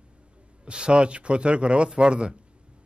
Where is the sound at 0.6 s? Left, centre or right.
Right.